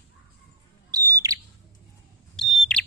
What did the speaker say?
(no speech)